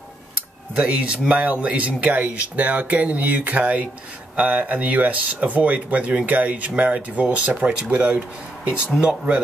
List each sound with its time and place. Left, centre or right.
0.7 s speech: right